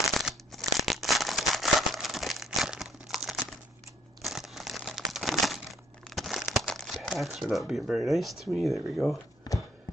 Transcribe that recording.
Packs are not being very nice to me. There we go.